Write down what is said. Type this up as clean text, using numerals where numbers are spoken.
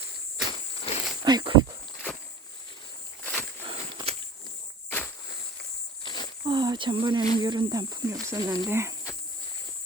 아이고, 아이고. 아, 전번에는 이런 단풍이 없었는데.